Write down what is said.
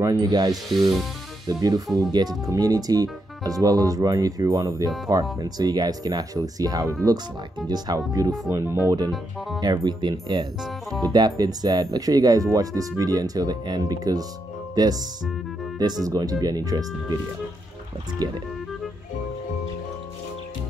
Run you guys through the beautiful gated community, as well as run you through one of the apartments so you guys can actually see how it looks like and just how beautiful and modern everything is. With that being said, make sure you guys watch this video until the end because this is going to be an interesting video. Let's get it.